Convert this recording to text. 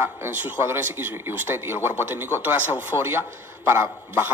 Sus jugadores y usted y el cuerpo técnico toda esa euforia para bajar.